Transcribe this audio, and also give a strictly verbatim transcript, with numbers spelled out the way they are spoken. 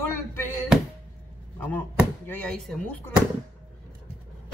Vamos, yo ya hice músculo.